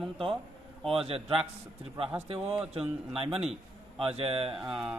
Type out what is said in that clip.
To o je drugs Tripura haste o chwng naimani je.